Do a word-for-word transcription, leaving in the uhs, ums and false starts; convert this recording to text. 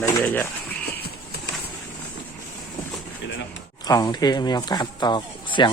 ได้เยอะแยะ ของที่มีโอกาสต่อเสี่ยง